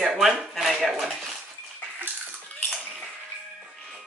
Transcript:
Get one and I get one.